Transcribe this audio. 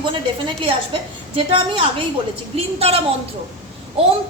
জীবনে ডেফিনেটলি আসবে, যেটা আমি আগেই বলেছি, গ্রিন তারা মন্ত্র, ওম।